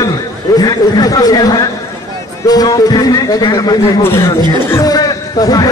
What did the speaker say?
एक ऐसा खेल है जो टेक्निक एंड मैकेनिक होती है। इसमें।